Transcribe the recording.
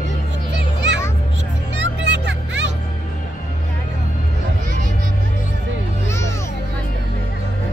It's look like an ice.